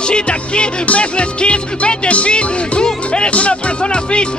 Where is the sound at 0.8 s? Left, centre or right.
Left.